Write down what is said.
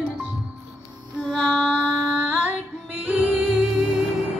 Like me.